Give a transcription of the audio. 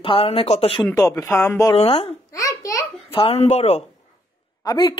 ফারহানের কথা শুনতে হবে। ফারহান বড় না? ফারহান বড়। আবির।